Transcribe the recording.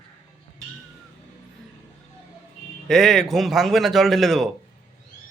এ ঘুম ভাঙবে না জল ঢেলে দেবো?